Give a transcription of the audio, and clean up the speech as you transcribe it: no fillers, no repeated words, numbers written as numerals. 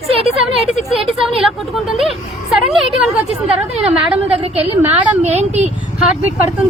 87, 86, 87 ఇలా కొట్టుకుంటుంది. సడన్ గా 81 వచ్చేసిన తర్వాత నేను మేడం దగ్గరికి వెళ్ళి, మేడం ఏంటి హార్ట్ బీట్ పడుతుంది?